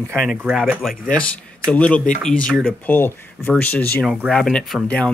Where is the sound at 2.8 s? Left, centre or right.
Left.